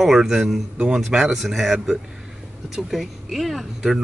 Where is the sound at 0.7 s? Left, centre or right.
Centre.